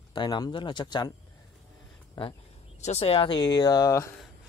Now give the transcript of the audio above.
Tay nắm rất là chắc chắn. Đấy. Chiếc xe thì